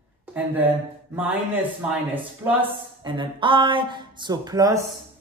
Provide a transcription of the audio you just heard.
And then minus, minus, plus, and then I, so plus.